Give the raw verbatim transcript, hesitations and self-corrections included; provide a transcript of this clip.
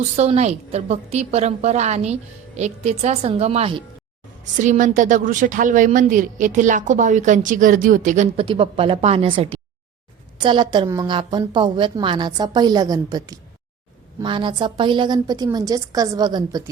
उत्सव नाही, तर भक्ती, परंपरा आणि एकतेचा संगम आहे. श्रीमंत दगडूशेठ हलवाई मंदिर येथे लाखो भाविकांची गर्दी होते गणपती बाप्पाला पाहण्यासाठी. चला तर मग आपण पाहूयात मानाचा पहिला गणपती. मानाचा पहिला गणपती म्हणजेच कसबा गणपती.